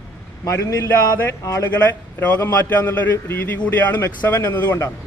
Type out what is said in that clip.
മരുന്നില്ലാതെ ആളുകളെ രോഗം മാറ്റുക എന്നുള്ളൊരു രീതി കൂടിയാണ് മെക്സവൻ എന്നതുകൊണ്ടാണ്.